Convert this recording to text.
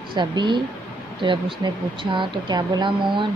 सभी। तो जब उसने पूछा तो क्या बोला मोहन?